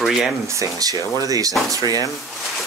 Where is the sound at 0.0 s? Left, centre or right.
Centre.